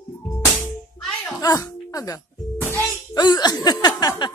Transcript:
Ayo. Ah, aga.